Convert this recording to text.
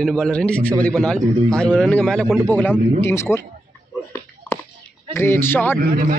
2 பால் 2 six பதிவு பண்ணால் 6 ரன்னுக்கு மேலே கொண்டு போகலாம். Team score. Great shot.